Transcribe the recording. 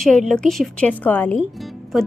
షేడ్లోకి shift చేసుకోవాలి.